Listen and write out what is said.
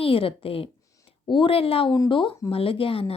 ಇರುತ್ತೆ. ಊರೆಲ್ಲ ಉಂಡು ಮಲಗ್ಯಾನ.